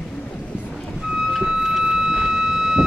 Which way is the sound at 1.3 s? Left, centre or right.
Centre.